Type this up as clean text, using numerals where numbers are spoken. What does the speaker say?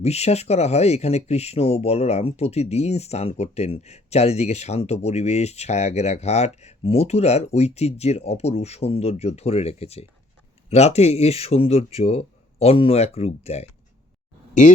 বিশ্বাস করা হয় এখানে কৃষ্ণ ও বলরাম প্রতিদিন স্নান করতেন। চারিদিকে শান্ত পরিবেশ, ছায়াঘেরা ঘাট মথুরার ঐতিহ্যের অপরূপ সৌন্দর্য ধরে রেখেছে। রাতে এর সৌন্দর্য অন্য এক রূপ দেয়। এর।